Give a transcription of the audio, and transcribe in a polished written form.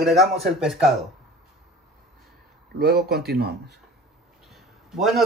Agregamos el pescado. Luego continuamos. Bueno,